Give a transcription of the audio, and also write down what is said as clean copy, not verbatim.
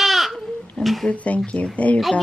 I'm good, thank you. There you go.